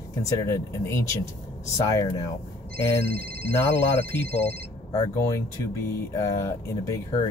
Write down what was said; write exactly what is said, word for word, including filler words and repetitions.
Considered a, an ancient sire now, and not a lot of people are going to be uh, in a big hurry.